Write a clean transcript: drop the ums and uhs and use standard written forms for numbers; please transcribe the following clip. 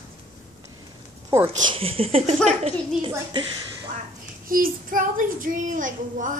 Poor kid. Poor kid. He's like, wow. He's probably dreaming like, why?